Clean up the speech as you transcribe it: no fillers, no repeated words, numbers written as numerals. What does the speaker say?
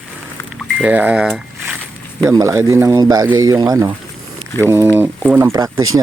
Kaya yun, malaki din ng bagay yung ano, yung unang practice niya.